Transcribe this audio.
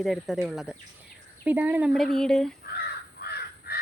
ചെയ്തെടുത്തതേ ഉള്ളത്. അപ്പോൾ ഇതാണ് നമ്മുടെ വീട്.